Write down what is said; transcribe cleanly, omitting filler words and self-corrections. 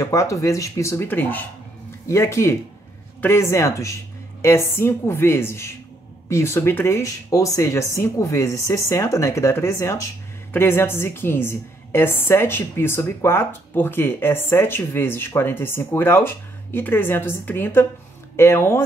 4 vezes π sobre 3. E aqui, 300 é 5 vezes π sobre 3, ou seja, 5 vezes 60, né, que dá 300. 315 é 7π sobre 4, porque é 7 vezes 45 graus. E 330 é 11